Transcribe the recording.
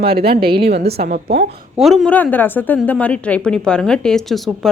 மாதிரி தான் டெய்லி வந்து சமைப்போம். ஒரு முறை அந்த ரசத்தை இந்த மாதிரி ட்ரை பண்ணி பாருங்கள், டேஸ்ட்டு சூப்பர்.